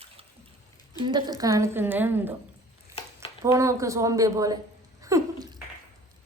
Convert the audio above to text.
എന്തൊക്കെ കാണിക്കുന്നേ ഉണ്ടോ? പോണോക്ക് സോമ്പിയെ പോലെ.